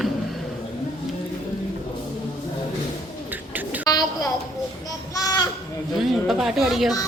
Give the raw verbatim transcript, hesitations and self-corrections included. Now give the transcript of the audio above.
ഇപ്പൊ പാട്ട് പാടിക്കോ.